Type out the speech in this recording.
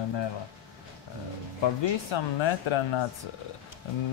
Nevar. Pavisam netrenēts.